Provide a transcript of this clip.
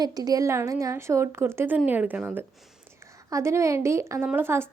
മെറ്റീരിയലിലാണ് ഞാൻ ഷോർട്ട് കുർത്തി തുന്നിയെടുക്കണത്. അതിനു വേണ്ടി നമ്മൾ ഫസ്റ്റ്.